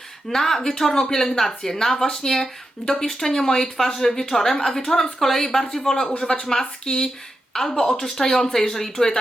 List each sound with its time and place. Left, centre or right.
0.3 s a woman's voice: centre
6.1 s speech: left
6.4 s a woman's voice: centre
7.5 s a woman's voice: centre